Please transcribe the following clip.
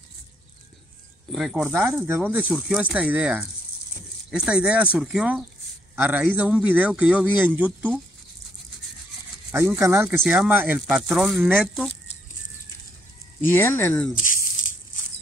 Recordar de dónde surgió esta idea. Esta idea surgió a raíz de un video que yo vi en YouTube. Hay un canal que se llama El Patrón Neto. Y él, el